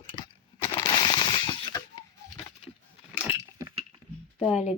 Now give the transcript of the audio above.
Böyle.